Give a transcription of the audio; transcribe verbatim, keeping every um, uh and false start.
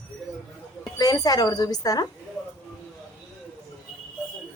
Plain sari ఒకటి చూపిస్తాను.